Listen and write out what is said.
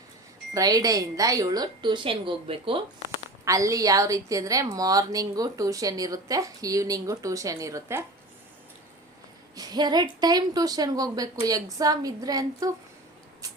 ಫ್ರೈಡೆಯಿಂದ ಇವಳು ಟ್ಯೂಷನ್ಗೆ ಹೋಗಬೇಕು. ಅಲ್ಲಿ ಯಾವ ರೀತಿ ಅಂದರೆ, ಮಾರ್ನಿಂಗು ಟ್ಯೂಷನ್ ಇರುತ್ತೆ, ಈವ್ನಿಂಗು ಟ್ಯೂಷನ್ ಇರುತ್ತೆ. ಎರಡು ಟೈಮ್ ಟ್ಯೂಷನ್ಗೆ ಹೋಗಬೇಕು. ಎಕ್ಸಾಮ್ ಇದ್ದರೆ ಅಂತೂ.